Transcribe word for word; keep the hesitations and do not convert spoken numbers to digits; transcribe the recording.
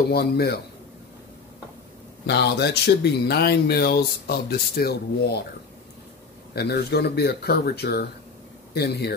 One mil. Now that should be nine mils of distilled water. And there's gonna be a curvature in here.